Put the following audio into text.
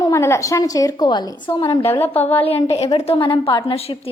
మన లక్ష్యాన్ని చేరుకోవాలి. సో మనం డెవలప్ అవ్వాలి అంటే ఎవరితో మనం పార్ట్నర్షిప్